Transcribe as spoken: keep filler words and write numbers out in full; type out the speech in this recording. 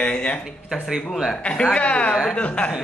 Kayaknya. Ini pecah seribu nggak? Enggak, ya. Betul.